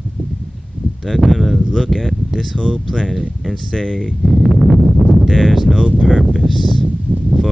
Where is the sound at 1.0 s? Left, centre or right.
Centre.